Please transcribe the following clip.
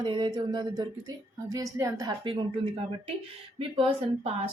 ఏదైతే ఉందో అది దొరికితే ఆబ్వియస్లీ అంత హ్యాపీగా ఉంటుంది. కాబట్టి మీ పర్సన్ పాస్ట్.